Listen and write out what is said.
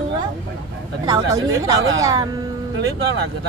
Cái đầu tự nhiên cái đầu cái clip đó là người ta.